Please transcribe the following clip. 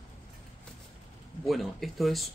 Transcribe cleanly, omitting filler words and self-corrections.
Bueno, esto es